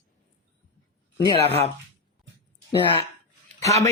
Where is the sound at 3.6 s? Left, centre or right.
Centre.